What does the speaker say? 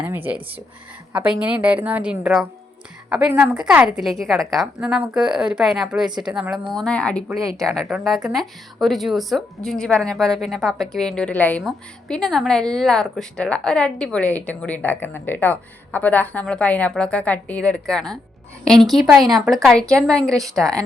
വിചാരിച്ചു. അപ്പോൾ ഇങ്ങനെ ഉണ്ടായിരുന്നു അവന്റെ ഇൻട്രോ. അപ്പോൾ ഇനി നമുക്ക് കാര്യത്തിലേക്ക് കടക്കാം. ഇന്ന് നമുക്ക് ഒരു പൈനാപ്പിൾ വെച്ചിട്ട് നമ്മൾ 3 അടിപൊളി ഐറ്റമാണ് കേട്ടോ ഉണ്ടാക്കുന്നത്. ഒരു ജ്യൂസും ജുഞ്ചി പറഞ്ഞ പോലെ പിന്നെ പപ്പയ്ക്ക് വേണ്ടി ഒരു ലൈമും പിന്നെ നമ്മളെല്ലാവർക്കും ഇഷ്ടമുള്ള ഒരു അടിപൊളി ഐറ്റം കൂടി ഉണ്ടാക്കുന്നുണ്ട് കേട്ടോ. അപ്പോൾ ദാ നമ്മൾ പൈനാപ്പിളൊക്കെ കട്ട് ചെയ്തെടുക്കുകയാണ്. എനിക്ക് ഈ പൈനാപ്പിൾ കഴിക്കാൻ ഭയങ്കര ഇഷ്ടമാണ്.